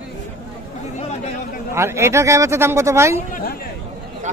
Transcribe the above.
আর এটার গায়ে বাচ্চার দাম কত ভাই?